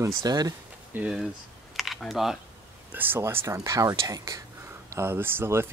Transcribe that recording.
Instead is I bought the Celestron Powertank. This is a